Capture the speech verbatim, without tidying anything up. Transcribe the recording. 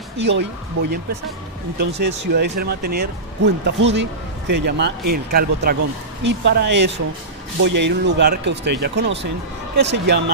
Y hoy voy a empezar. Entonces Ciudad Extrema va a tener cuenta foodie, que se llama El Calvo Tragón. Y para eso voy a ir a un lugar que ustedes ya conocen, que se llama